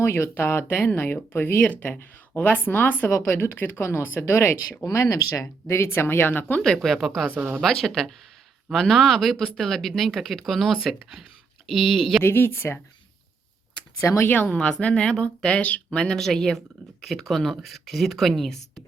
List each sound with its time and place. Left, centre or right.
0.0 s a woman's voice: left
1.7 s speech: left
3.1 s a woman's voice: left
4.9 s speech: left
6.6 s speech: centre
7.3 s a woman's voice: right
7.6 s speech: centre
12.2 s speech: left
14.0 s speech: left
14.4 s a woman's voice: left; by 18.6 s centre